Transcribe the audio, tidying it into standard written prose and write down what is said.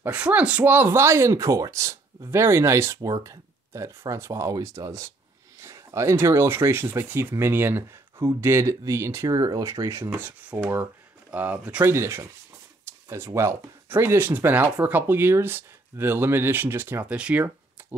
By Francois Vaillancourt. Very nice work that Francois always does. Interior illustrations by Keith Minnion, who did the interior illustrations for the trade edition as well. Trade edition's been out for a couple years. The limited edition just came out this year.